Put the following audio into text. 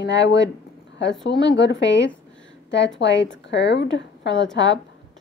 And I would assume in good faith that's why it's curved from the top.